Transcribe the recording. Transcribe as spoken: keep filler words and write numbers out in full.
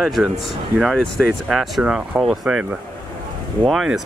Legends, United States Astronaut Hall of Fame. The line is